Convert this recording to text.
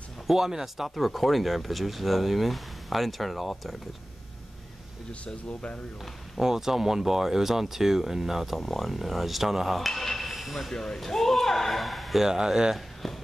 Well, I mean, I stopped the recording during pictures. Is that what you mean? I didn't turn it off during pictures. It just says low battery or what? Well, it's on one bar. It was on two, and now it's on one, and I just don't know how. You might be alright. Yeah. Yeah.